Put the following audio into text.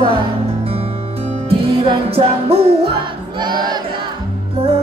Dirancang buat.